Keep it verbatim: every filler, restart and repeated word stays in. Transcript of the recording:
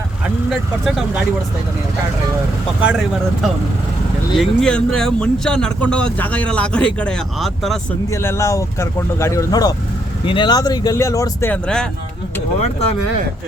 Hundred percent ಅವ್ನು ಗಾಡಿ ಓಡಿಸ್ತಾ ಇದ್ದಾನೆ. ಡ್ರೈವರ್, ಪಕ್ಕಾ ಡ್ರೈವರ್ ಅಂತ ಅವನು. ಹೆಂಗೆ ಅಂದ್ರೆ ಮನುಷ್ಯ ನಡ್ಕೊಂಡು ಹೋಗಕ್ ಜಾಗ ಇರಲ್ಲ ಆ ಕಡೆ ಈ ಕಡೆ, ಆ ಥರ ಸಂಧಿಯಲ್ಲೆಲ್ಲ ಹೋಗ್ ಕರ್ಕೊಂಡು ಗಾಡಿ ಓಡಿಸ್ ನೋಡು. ನೀನೆಲ್ಲಾದ್ರೂ ಈ ಗಲ್ಲಿಯಲ್ಲಿ ಓಡಿಸ್ದೆ ಅಂದ್ರೆ ಓಡ್ತಾನೆ.